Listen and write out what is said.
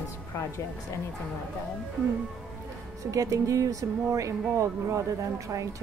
Projects, anything like that. So getting the user more involved rather than trying to